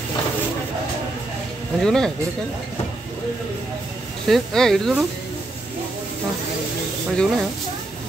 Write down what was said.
మంచిగా ఉన్నాయా బీరకాయలు? ఇటు చూడు, మంచిగా ఉన్నాయా?